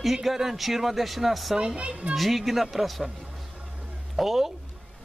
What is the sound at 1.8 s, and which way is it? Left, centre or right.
Speech, right.